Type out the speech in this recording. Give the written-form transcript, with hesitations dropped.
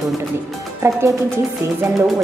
ఉంటుంది. ప్రత్యేకించి సీజన్లో.